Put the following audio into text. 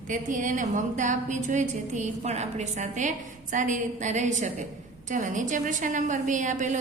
તેથી એને મમતા આપવી જોઈએ, જેથી એ પણ આપણી સાથે સારી રીતના રહી શકે. ચાલો, નીચે પ્રશ્ન નંબર 2 આપેલો.